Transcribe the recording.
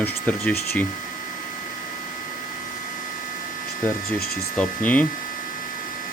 Już 40 stopni.